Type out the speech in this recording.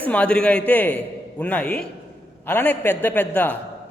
మాదిరిగా అయితే ఉన్నాయి. అలానే పెద్ద పెద్ద.